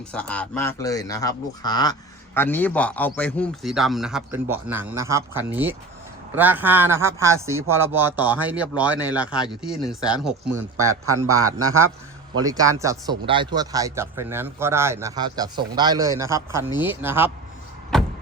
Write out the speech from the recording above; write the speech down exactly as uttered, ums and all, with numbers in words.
สะอาดมากเลยนะครับ ลูกค้าคันนี้เบาะเอาไปหุ้มสีดำนะครับ เป็นเบาะหนังนะครับคันนี้ ราคานะครับภาษีพรบต่อให้เรียบร้อยในราคาอยู่ที่ หนึ่งแสนหกหมื่นแปดพัน บาทนะครับ บริการจัดส่งได้ทั่วไทยจัดไฟแนนซ์ก็ได้นะครับ จัดส่งได้เลยนะครับคันนี้นะครับ